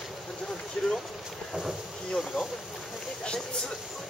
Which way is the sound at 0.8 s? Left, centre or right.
Left.